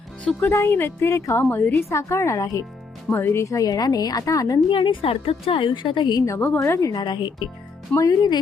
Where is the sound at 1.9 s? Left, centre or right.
Left.